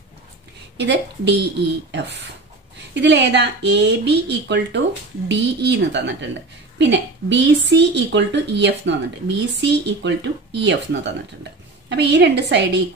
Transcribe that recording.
ഇത് DEF. ഇതിലേതാ? AB equal to DE എന്ന് തന്നിട്ടുണ്ട്. പിന്നെ BC equal to EF എന്ന് തന്നിട്ടുണ്ട്. BC equal to EF എന്ന് തന്നിട്ടുണ്ട്. അപ്പൊ ഈ രണ്ട് സൈഡ്.